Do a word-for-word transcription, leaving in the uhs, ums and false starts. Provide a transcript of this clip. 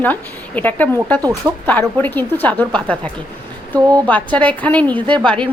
নয়, এটা একটা মোটা তোষক, তার উপরে কিন্তু চাদর পাতা থাকে। তো বাচ্চারা এখানে নিজেদের বাড়ির।